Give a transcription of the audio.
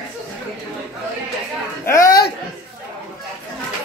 Hey!